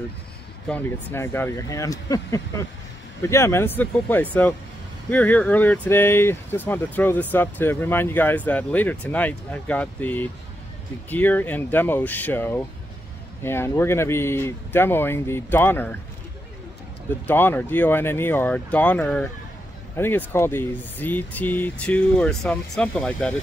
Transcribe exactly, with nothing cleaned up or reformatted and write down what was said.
Going to get snagged out of your hand. But yeah, man, this is a cool place. So we were here earlier today. Just wanted to throw this up to remind you guys that later tonight I've got the, the gear and demo show, and we're gonna be demoing the Donner, the Donner, D O N N E R, Donner. I think it's called the Z T two or some something like that.